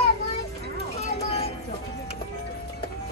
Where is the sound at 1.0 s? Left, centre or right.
Left.